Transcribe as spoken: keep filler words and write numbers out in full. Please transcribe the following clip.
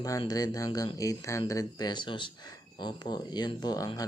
hundred hanggang eight hundred pesos. Opo, yun po ang